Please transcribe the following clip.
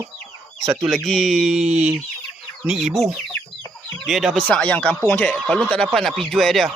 Satu lagi ni ibu. Dia dah besar ayam kampung cik. Pak Long tak dapat nak pergi jual dia.